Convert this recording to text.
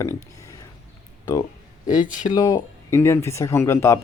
নেই। তো এই ছিল ইন্ডিয়ান ভিসা সংক্রান্ত।